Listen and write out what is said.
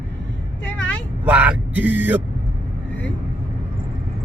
ใช่ไหม หวานเจี๊ยบ